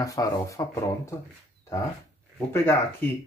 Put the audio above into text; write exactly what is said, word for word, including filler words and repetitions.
A farofa pronta, tá? Vou pegar aqui.